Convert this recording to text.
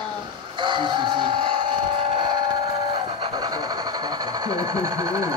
Sì, sì, sì.